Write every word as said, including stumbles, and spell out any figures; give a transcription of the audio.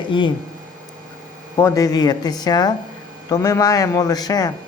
І подивитися, то ми маємо лише.